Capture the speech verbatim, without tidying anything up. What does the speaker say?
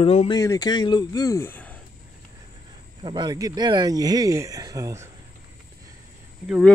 Don't mean it can't look good. I about to get that out in your head. You can really.